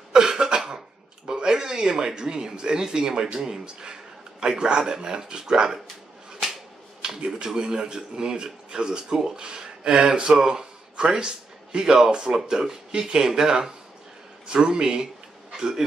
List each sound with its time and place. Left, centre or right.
0.1 s cough: right
1.2 s speech: right
7.2 s a man's voice: right
15.5 s bee: centre